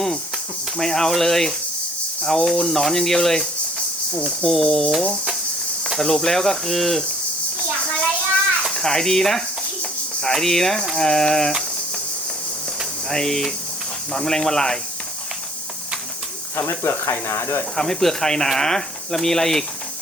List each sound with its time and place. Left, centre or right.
0.8 s speech: centre
4.4 s speech: centre
6.0 s speech: centre
8.8 s speech: centre
13.1 s speech: centre
16.6 s speech: left
17.7 s speech: centre